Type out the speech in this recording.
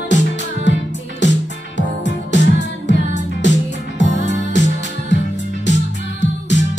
Menikmati bulan dan bintang. Oh.